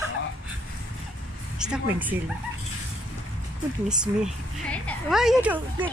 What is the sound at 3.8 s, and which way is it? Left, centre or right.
A woman's voice, centre.